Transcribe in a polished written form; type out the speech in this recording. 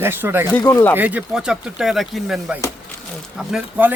150 টাকা। দ্বিগুণ লাভ। এই যে 75 টাকা কিনবেন ভাই, আপনার।